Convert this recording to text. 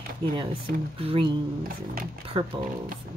You know, some greens and purples.